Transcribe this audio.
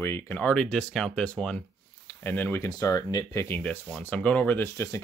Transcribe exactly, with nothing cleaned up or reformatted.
We can already discount this one, and then we can start nitpicking this one. So I'm going over this just in